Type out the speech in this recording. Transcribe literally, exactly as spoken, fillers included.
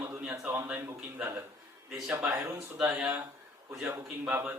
मधून याचं online booking झालं. देशाबाहेरून सुद्धा या पूजा बुकिंग बाबत.